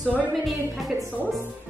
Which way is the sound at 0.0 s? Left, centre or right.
Centre.